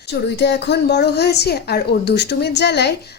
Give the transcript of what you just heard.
চড়ুই তো এখন বড় হয়েছে, আর ওর দুষ্টুমির জ্বালায়।